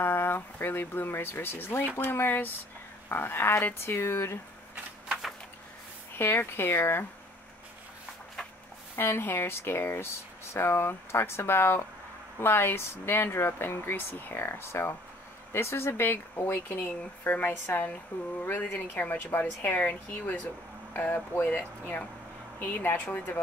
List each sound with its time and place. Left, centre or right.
0.0 s speech: left
6.1 s speech: left
8.9 s speech: left
17.3 s speech: left